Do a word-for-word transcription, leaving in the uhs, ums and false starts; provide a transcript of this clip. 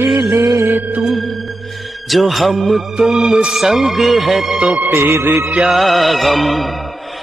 ले तुम जो हम तुम संग है तो फिर क्या गम।